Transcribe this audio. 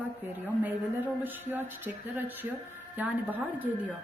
Veriyor, meyveler oluşuyor, çiçekler açıyor. Yani bahar geliyor.